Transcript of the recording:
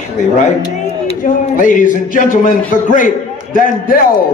Right? Thank you, George. Ladies and gentlemen, the great Dandel